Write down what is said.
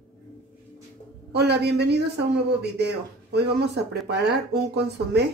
Hola, bienvenidos a un nuevo video. Hoy vamos a preparar un consomé.